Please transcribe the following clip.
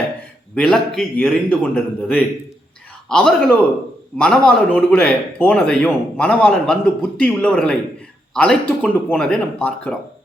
விளக்கு எரிந்து கொண்டிருந்தது. அவர்களோ மணவாளனோடு கூட போனதையும் மணவாளன் வந்து புத்தி உள்ளவர்களை அழைத்து கொண்டு போனதை நாம் பார்க்கிறோம்.